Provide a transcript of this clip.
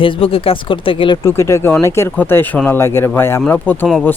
ফেসবুকে কাজ করতে গেলে টুকিটাকি অনেকের কথাই শোনা লাগে রে ভাই। আমরা প্রথম অবস্থায়।